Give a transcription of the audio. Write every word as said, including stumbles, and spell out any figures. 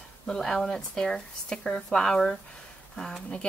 Little elements there, sticker, flower. Um, again,